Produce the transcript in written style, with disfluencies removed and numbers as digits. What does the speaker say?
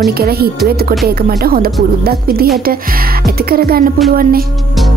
ඕනි කියලා හිතුවේ. එතකොට ඒක මට හොඳ පුරුද්දක් විදිහට ඇති කරගන්න පුළුවන්නේ.